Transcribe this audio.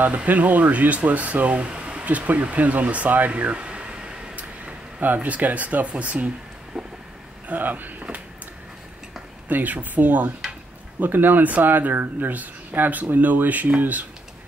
The pin holder is useless, so just put your pins on the side here. I've just got it stuffed with some things for form. Looking down inside, there's absolutely no issues.